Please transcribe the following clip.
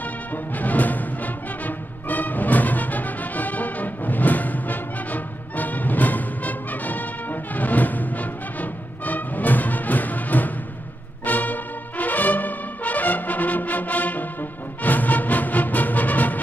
(no speech)